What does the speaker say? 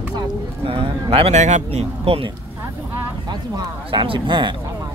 หลายปานใดครับ นี่โคมนี่ 35 35